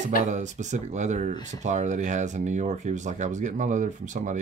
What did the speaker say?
About a specific leather supplier that he has in New York. He was like, I was getting my leather from somebody